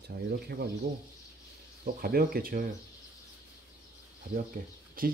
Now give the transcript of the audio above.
자, 이렇게 해가지고 또 가볍게 저어요. 가볍게.